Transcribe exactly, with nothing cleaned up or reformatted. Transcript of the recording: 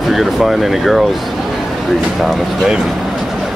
If you're gonna find any girls reading comics, maybe.